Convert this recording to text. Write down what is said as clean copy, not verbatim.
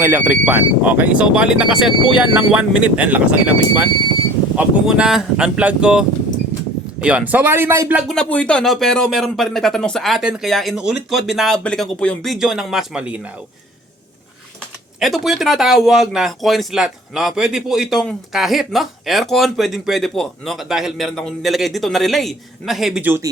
Electric fan. Okay, so bali nakaset po yan ng 1 minute. And lakas ng electric fan. Off ko muna, unplug ko. Ayun. So bali na-vlog ko na po ito, no? Pero meron pa rin nagtatanong sa atin, kaya inuulit ko at binabalikan ko po yung video ng mas malinaw. Ito po yung tinatawag na coin slot, no? Pwede po itong kahit, no? Aircon, pwedeng pwede po, no? Dahil meron akong nilagay dito na relay na heavy duty.